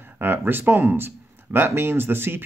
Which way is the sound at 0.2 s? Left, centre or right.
Right.